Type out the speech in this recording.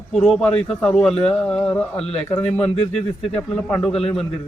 पूर्वपार इथं चालू आलेलं आहे, कारण हे मंदिर जे दिसते ते आपल्याला पांडवकालीन मंदिर.